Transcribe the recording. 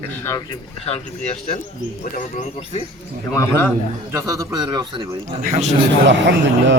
স্মারকলিপি নিয়ে আসছেন, ওইটা আমরা গ্রহণ করছি এবং আমরা যথাযথ প্রয়োজনীয় ব্যবস্থা নিব। আলহামদুলিল্লাহ।